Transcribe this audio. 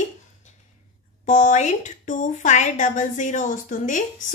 0.2500 వస్తుంది.